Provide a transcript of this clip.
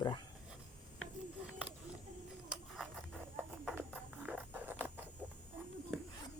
Bra.